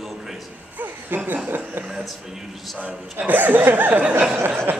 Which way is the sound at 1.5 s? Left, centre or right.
Right.